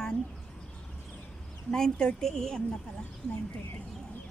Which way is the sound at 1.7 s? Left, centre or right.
Centre.